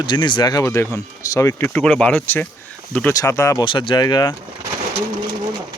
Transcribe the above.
জিনিস দেখাবো, দেখুন সব একটু একটু করে বার হচ্ছে। দুটো ছাতা, বসার জায়গা।